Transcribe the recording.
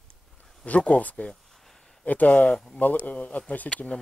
Жуковская. Это относительно.